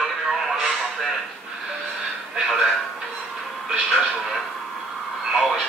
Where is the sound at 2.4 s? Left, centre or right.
Centre.